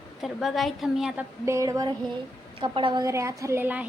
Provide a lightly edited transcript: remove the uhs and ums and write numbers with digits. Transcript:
तर बघा, इथं मी आता बेडवर हे कपडा वगैरे आथरलेला आहे.